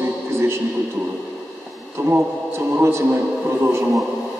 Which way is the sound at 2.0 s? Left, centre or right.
Right.